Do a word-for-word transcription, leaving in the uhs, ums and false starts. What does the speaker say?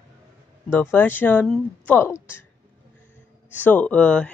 The Fashion Vault. So, uh,